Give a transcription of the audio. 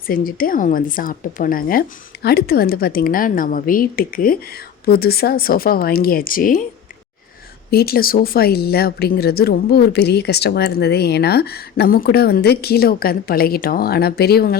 செஞ்சுட்டு அவங்க வந்து சாப்பிட்டு போனாங்க. அடுத்து வந்து பார்த்திங்கன்னா நம்ம வீட்டுக்கு புதுசாக சோஃபா வாங்கியாச்சு. வீட்டில் சோஃபா இல்லை அப்படிங்கிறது ரொம்ப ஒரு பெரிய கஷ்டமாக இருந்தது. ஏன்னா நம்ம கூட வந்து கீழே உட்காந்து பழகிட்டோம். ஆனால் பெரியவங்க.